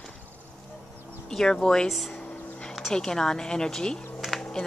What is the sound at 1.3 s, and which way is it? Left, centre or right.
Speech, centre.